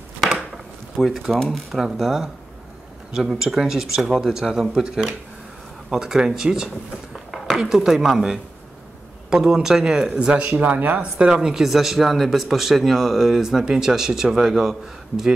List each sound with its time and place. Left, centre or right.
0.9 s speech: centre
1.3 s speech: centre
1.7 s speech: centre
7.2 s speech: centre
10.1 s speech: right
11.0 s speech: centre